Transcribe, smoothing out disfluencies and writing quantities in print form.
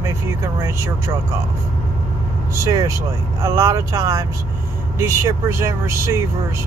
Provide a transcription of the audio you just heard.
If you can rinse your truck off. Seriously, a lot of times these shippers and receivers.